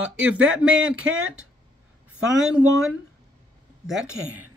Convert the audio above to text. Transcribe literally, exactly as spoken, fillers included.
Uh, if that man can't, find one that can.